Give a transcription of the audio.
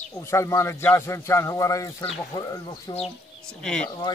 وسلمان الجاسم كان هو رئيس البخشوم. إيه.